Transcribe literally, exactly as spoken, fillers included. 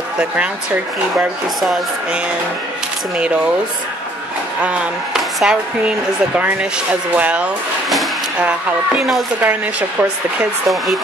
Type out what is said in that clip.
The ground turkey, barbecue sauce, and tomatoes. Um, sour cream is a garnish as well. Uh, jalapeno is a garnish. Of course, the kids don't eat.